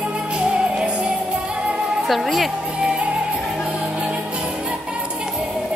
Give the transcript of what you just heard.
Sonríe.